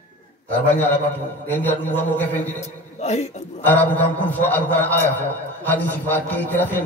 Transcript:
Karba ɲa la batu, den dia dum mo ke feŋ ti de. Arabu kaŋ kuu fo, Alquran aya fo, hadisi fo, a te kela feŋ.